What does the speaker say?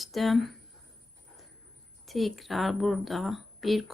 Tekrar burada bir.